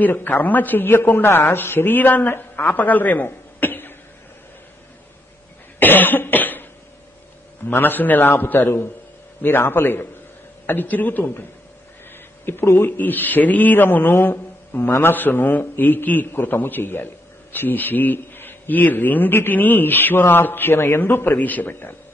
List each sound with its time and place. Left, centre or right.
0.0 s a man's voice: left
5.8 s cough: left
7.7 s a man's voice: left
12.6 s a man's voice: left